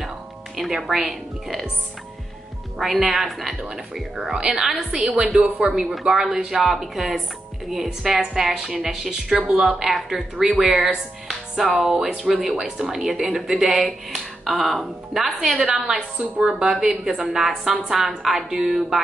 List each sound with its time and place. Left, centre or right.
0.6 s speech: centre
2.8 s a woman's voice: centre
11.2 s music: centre
11.8 s speech: centre
15.6 s a woman's voice: centre